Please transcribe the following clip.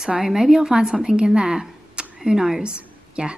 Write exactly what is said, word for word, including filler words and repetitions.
So maybe I'll find something in there. Who knows? Yeah.